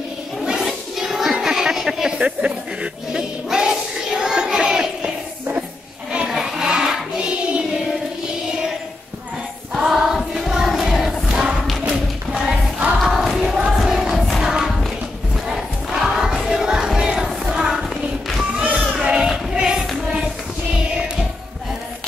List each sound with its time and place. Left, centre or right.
0.4 s a sound: centre
6.2 s child singing: centre
9.8 s music: centre
11.9 s a sound: centre
13.0 s choir: centre
13.7 s music: centre
14.1 s music: centre
14.4 s music: centre
15.4 s crowd: centre
18.9 s music: centre
19.5 s child singing: centre